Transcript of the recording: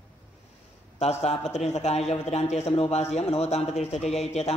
Tassa paṭinissaggāya yāvatatiyañce samanubhāsiyamāno taṃ paṭinissaggeyya, iccetaṃ.